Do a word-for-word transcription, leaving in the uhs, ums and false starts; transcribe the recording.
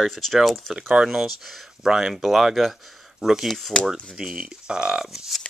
Fitzgerald for the Cardinals. Bryan Bulaga, rookie for the uh,